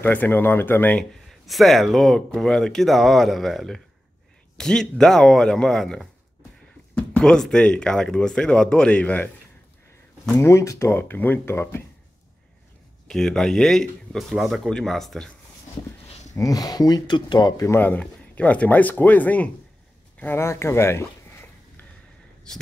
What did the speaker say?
Atrás tem meu nome também. Cê é louco, mano. Que da hora, velho. Que da hora, mano. Gostei. Caraca, não gostei não. Adorei, velho. Muito top, muito top. Aqui da EA, do outro lado da Codemasters. Muito top, mano. Que mais? Tem mais coisa, hein? Caraca, velho. Isso.